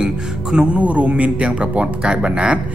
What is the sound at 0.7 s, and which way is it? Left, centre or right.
Speech, right.